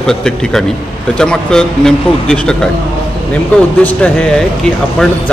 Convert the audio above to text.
प्रत्येक ठिकाणी, त्याच्या मागचं नेमकं उद्दिष्ट काय? नेमकं उद्दिष्ट हे आहे की आपण.